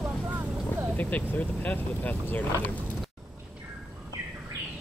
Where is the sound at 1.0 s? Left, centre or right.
Left.